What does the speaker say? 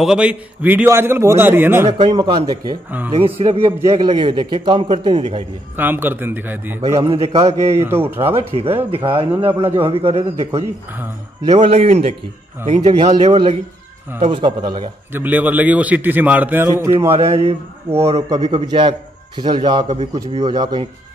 होगा भाई, वीडियो आजकल बहुत आ रही है ना। मैंने कई मकान देखे, लेकिन सिर्फ ये जैक लगे हुए देखे, काम करते नहीं दिखाई दिए। काम करते नहीं दिखाई दिए। भाई हमने देखा कि ये तो उठ रहा है, ठीक है, दिखाया इन्होंने अपना जो हम भी कर रहे थे, देखो जी। लेबर लगी हुई नहीं देखी, लेकिन जब यहाँ लेबर लगी तब उसका पता लगा। जब लेबर लगी वो सीटी सी मारते हैं। सीटी मारे हैं जी, और कभी कभी जैक फिसल जा, कभी कुछ भी हो जा, कहीं।